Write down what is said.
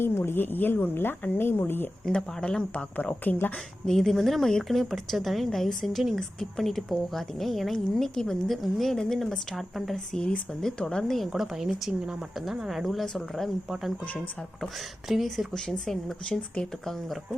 மொழியே இயல் 1ல் அன்னை மொழியே இந்த பாடலாம் நம்ம பார்க்க போகிறோம். ஓகேங்களா? இது வந்து நம்ம ஏற்கனவே படித்தது தானே, தயவு செஞ்சு நீங்கள் ஸ்கிப் பண்ணிட்டு போகாதீங்க. ஏன்னா இன்றைக்கி வந்து இன்னையிலேருந்து நம்ம ஸ்டார்ட் பண்ணுற சீரீஸ் வந்து தொடர்ந்து என் கூட பயணிச்சிங்கன்னா மட்டும்தான் நான் நடுவில் சொல்கிற இம்பார்ட்டன்ட் கொஷின்ஸாக இருக்கட்டும், previous year questions என்னென்ன கொஷின்ஸ் கேட்டிருக்காங்கிறக்கும்.